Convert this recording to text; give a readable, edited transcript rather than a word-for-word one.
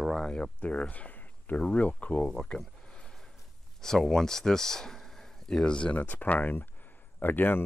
Up there. They're real cool looking. So once this is in its prime, again,